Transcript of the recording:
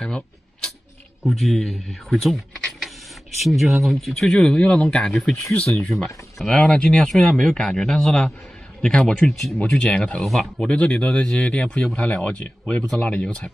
彩票估计会中，心里就那种就有那种感觉会驱使你去买。然后呢，今天虽然没有感觉，但是呢，你看我去剪个头发，我对这里的这些店铺又不太了解，我也不知道哪里有彩。